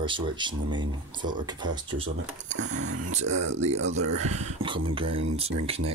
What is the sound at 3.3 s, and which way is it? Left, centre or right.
Speech, right.